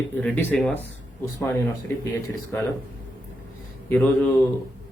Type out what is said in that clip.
Reddy Srinivas, Osmania University PhD scholar. ఈరోజు